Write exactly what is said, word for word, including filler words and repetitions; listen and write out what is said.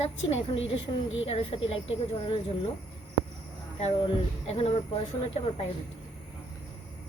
চাচ্ছি না এখন রিলেশন গিয়ে কারোর সাথে লাইফটাকে জড়ানোর জন্য, কারণ এখন আমার পড়াশোনাটা আমার প্রায়োরিটি।